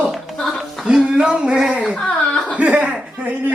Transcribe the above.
Yun lang eh. Ini.